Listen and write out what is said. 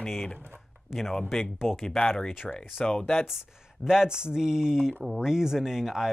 Need, you know, a big bulky battery tray. So that's the reasoning I